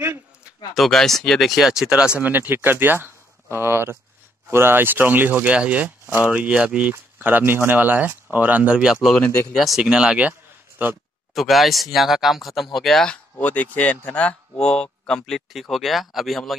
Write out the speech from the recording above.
तो गाइस ये देखिए अच्छी तरह से मैंने ठीक कर दिया और पूरा स्ट्रांगली हो गया है ये, और ये अभी ख़राब नहीं होने वाला है। और अंदर भी आप लोगों ने देख लिया, सिग्नल आ गया। तो गाइस यहाँ का काम ख़त्म हो गया। वो देखिए एंटीना वो कंप्लीट ठीक हो गया। अभी हम लोग।